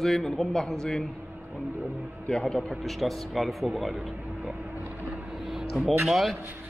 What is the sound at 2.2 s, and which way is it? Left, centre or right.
Speech, centre.